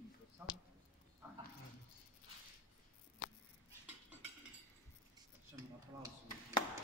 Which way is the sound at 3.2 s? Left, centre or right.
Left.